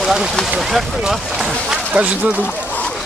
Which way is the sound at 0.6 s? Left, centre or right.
Centre.